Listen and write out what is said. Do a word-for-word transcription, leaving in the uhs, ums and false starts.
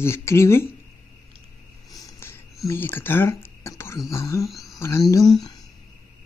Describe Qatar, Portugal, Brandon.